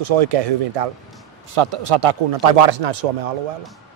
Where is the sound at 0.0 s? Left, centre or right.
Right.